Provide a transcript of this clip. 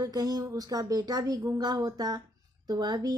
कहीं उसका बेटा भी गूंगा होता तो वह भी।